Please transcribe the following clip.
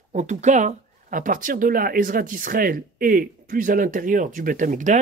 En tout cas, à partir de là, Ezrat Israël est plus à l'intérieur du Beth Amikdash.